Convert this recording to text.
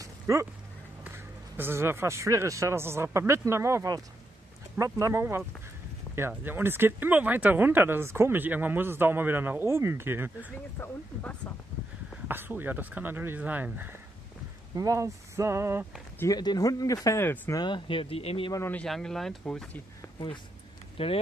Das ist ja fast schwierig, ja, das ist mitten im Urwald. Mitten im Urwald. Ja, und es geht immer weiter runter, das ist komisch. Irgendwann muss es da auch mal wieder nach oben gehen. Deswegen ist da unten Wasser. Ach so, ja, das kann natürlich sein. Wasser. Den Hunden gefällt's, ne? Hier, die Amy immer noch nicht angeleint. Wo ist die? Wo ist der?